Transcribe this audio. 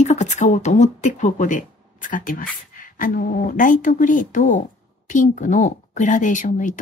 かく使おうと思ってここで使ってます。ライトグレーとピンクのグラデーションの糸。